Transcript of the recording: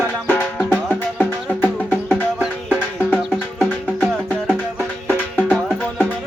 బలము. బాధలు మనకు ఉండవని, తప్పులు ఇంకా జరగవని. తప్పులు.